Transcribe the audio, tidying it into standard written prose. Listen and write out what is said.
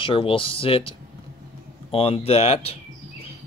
Will sit on that.